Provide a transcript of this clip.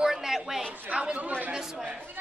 Born that way. I was born this way.